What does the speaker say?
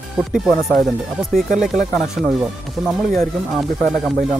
പൊട്ടിപ്പോകാൻ സാധ്യതയുണ്ട്. അപ്പോൾ സ്പീക്കറിലേക്കുള്ള കണക്ഷൻ ഒഴിവാകും. അപ്പോൾ നമ്മൾ വിചാരിക്കും ആംപ്ലിഫയറിന്റെ കംപ്ലൈൻ്റ്.